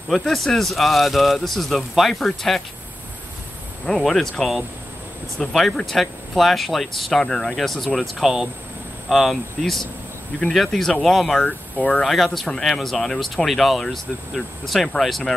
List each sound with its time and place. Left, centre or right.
0.1 s speech: centre
3.8 s speech: centre
11.4 s speech: centre
12.0 s speech: centre